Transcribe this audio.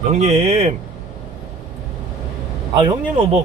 형님. 아, 형님은 뭐.